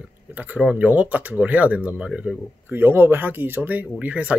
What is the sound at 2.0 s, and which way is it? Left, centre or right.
Speech, centre.